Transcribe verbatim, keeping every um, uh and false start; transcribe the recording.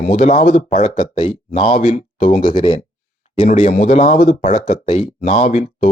முதலாவது பழக்கத்தை நாவில் துவங்குகிறேன். என்னுடைய முதலாவது பழக்கத்தை நாவில்.